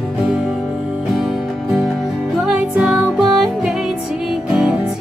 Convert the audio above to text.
愛就該彼此堅持。